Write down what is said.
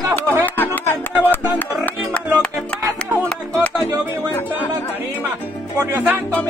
Ojera, no me esté botando rimas. Lo que pasa es una cosa, yo vivo entre la tarima. Por Dios santo.